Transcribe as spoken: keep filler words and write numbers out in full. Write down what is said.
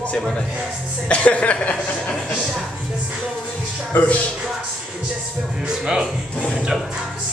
Ser man dig? Usch. Det är smör. Det är gött.